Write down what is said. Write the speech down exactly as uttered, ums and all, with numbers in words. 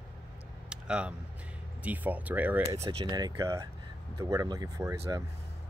um, default, right? Or it's a genetic, uh, the word I'm looking for is um,